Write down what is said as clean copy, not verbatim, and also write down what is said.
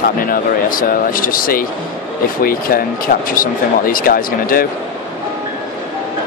Happening over here, so let's just see if we can capture something what these guys are going to do.